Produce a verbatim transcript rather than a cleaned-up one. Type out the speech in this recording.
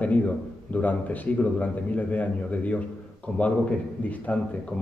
Tenido durante siglos, durante miles de años de Dios como algo que es distante, como